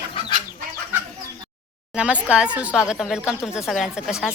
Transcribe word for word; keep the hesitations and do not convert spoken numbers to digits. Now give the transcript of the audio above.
नमस्कार, सुस्वागतम, welcome तुमचं सगळ्यांचं. कशा?